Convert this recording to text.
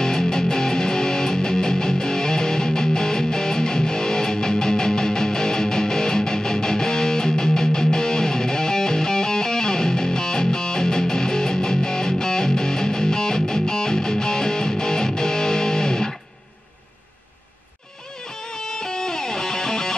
(no speech)